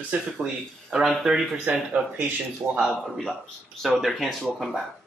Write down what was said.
Specifically, around 30% of patients will have a relapse, so their cancer will come back.